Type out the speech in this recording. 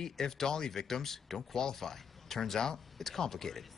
If Dolly victims don't qualify. Turns out it's complicated.